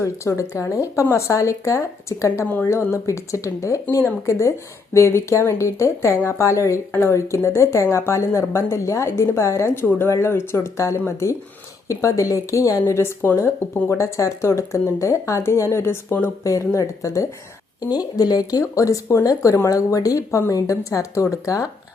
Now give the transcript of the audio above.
ഒഴിച്ചു കൊടുക്കുകയാണ്. ഇപ്പം മസാലയൊക്കെ ചിക്കന്റെ മുകളിൽ ഒന്ന് പിടിച്ചിട്ടുണ്ട്. ഇനി നമുക്കിത് വേവിക്കാൻ വേണ്ടിയിട്ട് തേങ്ങാപ്പാൽ ആണ് ഒഴിക്കുന്നത്. തേങ്ങാപ്പാൽ നിർബന്ധമില്ല, ഇതിന് പകരം ചൂടുവെള്ളം ഒഴിച്ചു കൊടുത്താലും മതി. ഇപ്പോൾ ഇതിലേക്ക് ഞാനൊരു സ്പൂണ് ഉപ്പും കൂടെ ചേർത്ത് കൊടുക്കുന്നുണ്ട്. ആദ്യം ഞാനൊരു സ്പൂൺ ഉപ്പായിരുന്നു എടുത്തത്. ഇനി ഇതിലേക്ക് ഒരു സ്പൂണ് കുരുമുളക് പൊടി ഇപ്പം വീണ്ടും ചേർത്ത് കൊടുക്കുക.